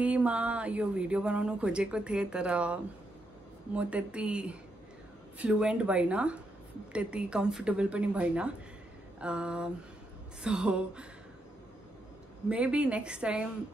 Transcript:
मा यो भिडियो बनाउनु खोजेको थिएँ, तर म त्यति फ्लुएन्ट भइनँ, त्यति कम्फर्टेबल पनि भइनँ। So maybe next time.